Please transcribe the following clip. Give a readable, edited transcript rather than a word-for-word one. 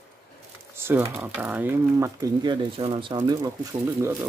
Sửa cái mặt kính kia để cho làm sao nước nó không xuống được nữa.